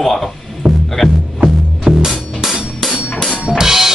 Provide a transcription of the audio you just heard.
Kuvaako? Okei.